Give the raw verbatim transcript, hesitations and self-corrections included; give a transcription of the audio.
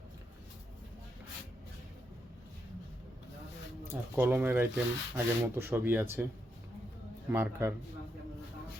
আর কলমের আইটেম আগের মতো সবই আছে, মার্কার।